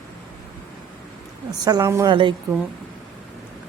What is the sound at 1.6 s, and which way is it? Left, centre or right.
Speech, centre.